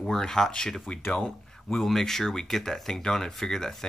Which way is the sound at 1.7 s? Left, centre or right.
Centre.